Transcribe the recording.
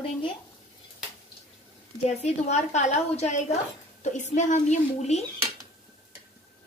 देंगे। जैसे ही दुआर काला हो जाएगा तो इसमें हम ये मूली।